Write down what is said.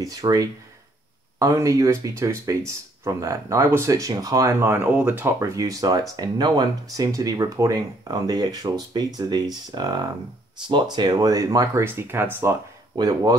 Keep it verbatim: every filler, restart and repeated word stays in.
three, only U S B two speeds from that. Now, I was searching high and low on all the top review sites, and no one seemed to be reporting on the actual speeds of these um, slots here, or the micro S D card slot, whether it was.